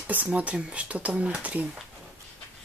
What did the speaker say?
Посмотрим, что там внутри.